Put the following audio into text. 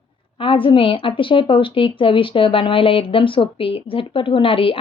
आज मी अतिशय पौष्टिक, चविष्ट, बनवायला एकदम सोपी, झटपट होणारी.